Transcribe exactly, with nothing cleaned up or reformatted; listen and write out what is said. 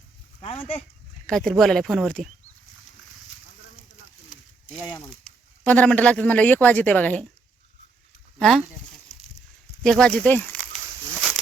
काय म्हणते? काहीतरी बोलायला फोनवरती. या या मग. पंधरा मिनटं लागतात म्हणलं, एक वाजते बघा हे. हा, एक वाजते.